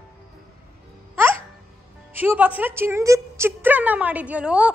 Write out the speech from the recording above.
Shoe box ಎಲ್ಲ ಚಿಂದಿ ಚಿತ್ರಾನ್ನ ಮಾಡಿದ್ಯಲ್ಲೋ.